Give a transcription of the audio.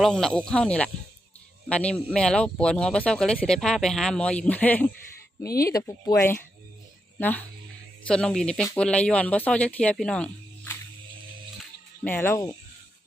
ร่องหน้าอกเฮานี่แหละ บัดนี้แม่เราปวดหัวบ่เซาก็เลยสิได้พาไปหาหมออีกมื้อแลง มีแต่ผู้ป่วย เนาะ ส่วนน้องบีนี่เป็นกรดไหลย้อนบ่เซาจักเที่ยพี่น้อง แม่เรา